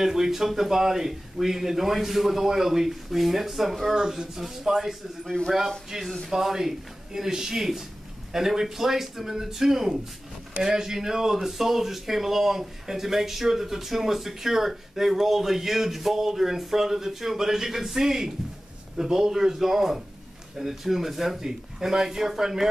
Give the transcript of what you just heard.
We took the body, we anointed it with oil, we mixed some herbs and some spices, and we wrapped Jesus' body in a sheet. And then we placed him in the tomb. And as you know, the soldiers came along, and to make sure that the tomb was secure, they rolled a huge boulder in front of the tomb. But as you can see, the boulder is gone, and the tomb is empty. And my dear friend Mary